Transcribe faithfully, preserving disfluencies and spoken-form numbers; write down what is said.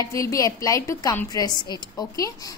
Will be applied to compress it. Okay.